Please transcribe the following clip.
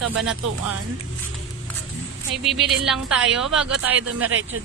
Cabanatuan. May bibilin lang tayo bago tayo dumiretso.